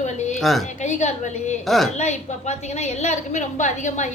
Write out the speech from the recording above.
வலி, கை கால் வலி இதெல்லாம் இப்போ பார்த்தீங்கன்னா எல்லாருக்குமே ரொம்ப அதிகமாக.